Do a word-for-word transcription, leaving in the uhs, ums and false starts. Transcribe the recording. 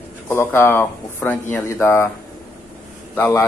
Deixa eu colocar o franguinho ali da, da